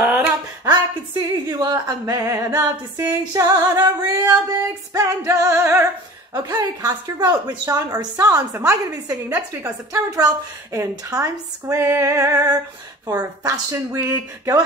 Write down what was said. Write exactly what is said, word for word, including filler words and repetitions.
I can see you are a man of distinction, a real big spender. Okay, cast your vote. Which song or songs am I gonna be singing next week on September twelfth in Times Square for Fashion Week? Go